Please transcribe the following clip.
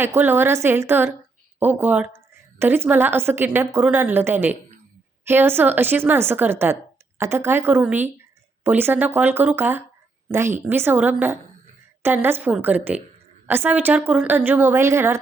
Saiko lover असेल तर? ओ God, तरीच मला असं किडनॅप करून आणलं त्याने. हे असं अशीच माणसं करतात. आता काय करू मी? पोलिसांना कॉल करू का? नाही, मी सौरभ ना, त्यांनाच फोन करते. असा विचार करून अंजू मोबाईल घेणार.